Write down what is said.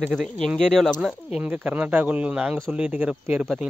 இருக்குது. எங்கள் ஏரியாவில் அப்படின்னா எங்கள் கர்நாடகாவில் நாங்கள் சொல்லிட்டு இருக்கிற பேர் பார்த்திங்கன்னா.